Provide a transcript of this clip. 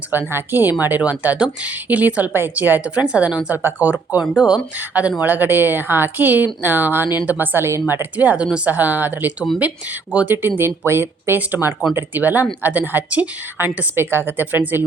ಹಾಕಿ ಮಾಡಿರುವಂಥದ್ದು. ಇಲ್ಲಿ ಸ್ವಲ್ಪ ಹೆಚ್ಚಿಗೆ ಆಯಿತು ಫ್ರೆಂಡ್ಸ್. ಅದನ್ನು ಒಂದು ಸ್ವಲ್ಪ ಕೊರ್ಕೊಂಡು ಅದನ್ನು ಒಳಗಡೆ ಹಾಕಿ ಆನಿಯನ್ದು ಮಸಾಲೆ ಏನು ಮಾಡಿರ್ತೀವಿ ಅದನ್ನು ಸಹ ಅದರಲ್ಲಿ ತುಂಬಿ ಗೋಧಿ ಹಿಟ್ಟಿಂದ ಏನು ಪೇಸ್ಟ್ ಮಾಡ್ಕೊಂಡಿರ್ತೀವಲ್ಲ ಅದನ್ನು ಹಚ್ಚಿ ಅಂಟಿಸ್ಬೇಕಾಗತ್ತೆ ಫ್ರೆಂಡ್ಸ್. ಇಲ್ಲಿ.